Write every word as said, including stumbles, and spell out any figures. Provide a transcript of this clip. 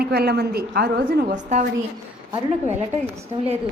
వెళ్ళమంది. ఆ రోజు నువ్వు వస్తావని. అరుణకు వెళ్ళటం ఇష్టం లేదు.